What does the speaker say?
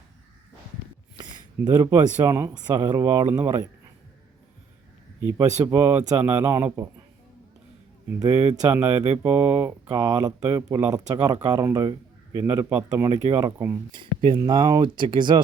ഇതൊരു പശുവാണ്, സഹർവാളെന്ന് പറയും. ഈ പശു ഇപ്പോൾ ചെന്നൈയിലാണിപ്പോൾ. ഇത് ചെന്നൈയിൽ ഇപ്പോൾ കാലത്ത് പുലർച്ചെ കറക്കാറുണ്ട്. പിന്നെ ഒരു 10 മണിക്ക് കറക്കും. പിന്നെ ഉച്ചയ്ക്ക് ശേഷം.